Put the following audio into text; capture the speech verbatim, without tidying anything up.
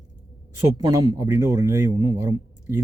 சொப்பனம் அப்படின்ற ஒரு நிலை ஒன்றும் வரும். இது.